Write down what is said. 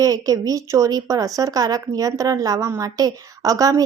કે વીજ ચોરી પર અસરકારક નિયંત્રણ લાવવા માટે આગામી.